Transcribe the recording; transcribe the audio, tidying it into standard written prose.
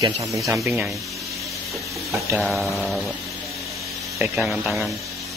Bagian samping-sampingnya ya, ada pegangan tangan.